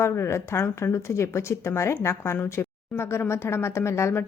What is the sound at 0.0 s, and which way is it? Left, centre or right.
A woman's voice, left.